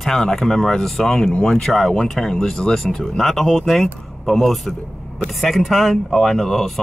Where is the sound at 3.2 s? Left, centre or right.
Centre.